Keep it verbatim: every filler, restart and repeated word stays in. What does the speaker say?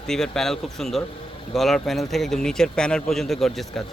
স্লিভের প্যানেল খুব সুন্দর, গলার প্যানেল থেকে একদম নিচের প্যানেল পর্যন্ত গর্জিয়াস কাজ।